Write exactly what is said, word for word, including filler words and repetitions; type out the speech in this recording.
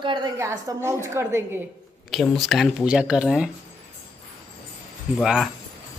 कर देंगे आज तो मौज कर देंगे। क्या मुस्कान पूजा कर रहे हैं, वाह।